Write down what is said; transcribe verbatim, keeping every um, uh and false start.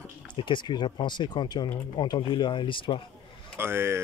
Et qu'est-ce que tu as pensé quand tu as entendu l'histoire? Ouais.